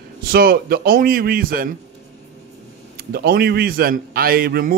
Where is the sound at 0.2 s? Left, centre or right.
Right.